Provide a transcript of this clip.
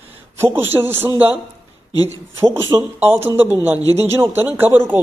Focus yazısında Focus'un altında bulunan 7. noktanın kabarık.